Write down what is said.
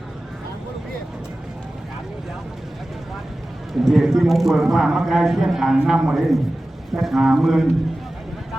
เป็นเทพที่มงเบิกฟ้ามาไกลเคียงข้างนำมาเลยจัก50,000